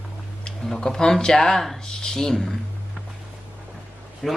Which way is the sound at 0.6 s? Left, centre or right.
Centre.